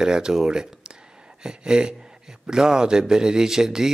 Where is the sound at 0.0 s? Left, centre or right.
Centre.